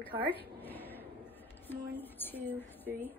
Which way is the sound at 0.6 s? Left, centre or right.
Centre.